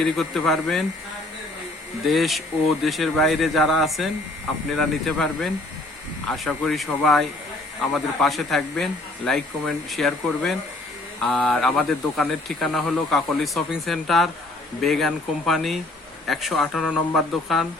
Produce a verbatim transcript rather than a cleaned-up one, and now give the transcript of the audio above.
করতে পারবেন। দেশ ও দেশের বাইরে যারা আছেন, আপনারা নিতে পারবেন। আশা করি সবাই আমাদের পাশে থাকবেন, like, comment, share করবেন। আর আমাদের দোকানের ঠিকানা হলো কাকলি shopping centre, beg and company, একশো আঠারো নম্বর দোকান।